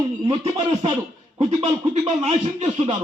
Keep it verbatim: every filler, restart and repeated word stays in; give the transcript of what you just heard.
మొత్తి పరేస్తాడు. కుటుంబాలు కుటుంబాలు నాశనం చేస్తున్నారు.